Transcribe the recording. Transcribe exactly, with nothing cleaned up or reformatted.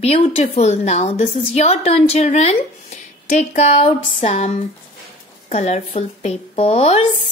Beautiful. Now this is your turn, children. Take out some colorful papers.